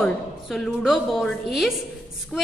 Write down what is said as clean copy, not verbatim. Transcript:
So Ludo board is square.